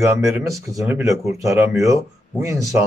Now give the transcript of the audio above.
Peygamberimiz kızını bile kurtaramıyor. Bu insan.